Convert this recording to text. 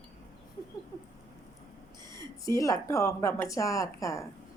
สีหลักทองธรรมชาติค่ะ